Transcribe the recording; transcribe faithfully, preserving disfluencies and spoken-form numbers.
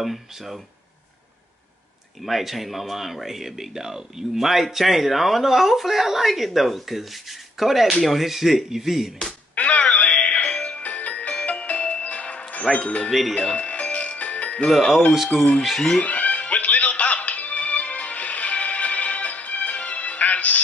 So you might change my mind right here, big dog. You might change it. I don't know. Hopefully I like it though, cause Kodak be on his shit. You feel me? Gnarly. I like the little video. The little old school shit. With Lil Pump. And